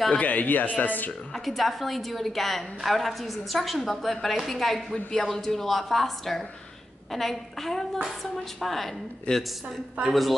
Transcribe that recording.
Okay, yes, that's true. I could definitely do it again. I would have to use the instruction booklet, but I think I would be able to do it a lot faster. And I had so much fun. It was a